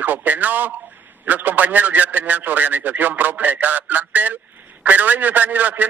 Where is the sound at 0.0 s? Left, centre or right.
Right.